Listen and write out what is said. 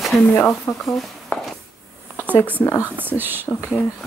Können wir auch verkaufen. 86, okay.